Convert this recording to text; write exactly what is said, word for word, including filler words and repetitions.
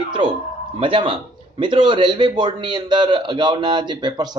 મિત્રો, મજામાં? મિત્રો, રેલવે બોર્ડની અંદર અગાઉના જે પેપર્સ.